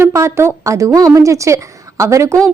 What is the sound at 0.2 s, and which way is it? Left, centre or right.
A woman's voice, right.